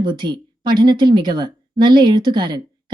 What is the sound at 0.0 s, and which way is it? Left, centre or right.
Speech, centre.